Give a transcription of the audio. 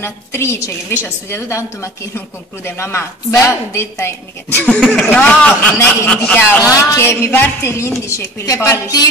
Un'attrice che invece ha studiato tanto ma che non conclude una mazza, detta no, non è che indicavo, è che mi parte l'indice qui il pollice.